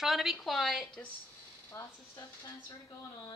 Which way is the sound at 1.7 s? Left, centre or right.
Left.